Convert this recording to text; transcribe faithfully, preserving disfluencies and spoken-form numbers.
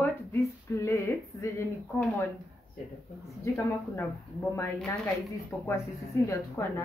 Bought these plates zenye ni common. Sijui kama kuna boma inanga hizi isipokuwa sisi, sisi ndio hatukuwa na.